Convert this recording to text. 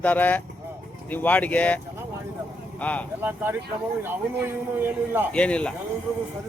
ಇದ್ದಾರೆ ನೀವು ವಾರ್ಡ್ಗೆ. ಚೆನ್ನಾಗಿ ಮಾಡಿದ್ದಾರೆ. ಎಲ್ಲ ಕಾರ್ಯಕ್ರಮಗಳು ಅವನು ಇವನು ಏನಿಲ್ಲ. ಏನಿಲ್ಲ. ಎಲ್ರಿಗೂ ಸರಿ.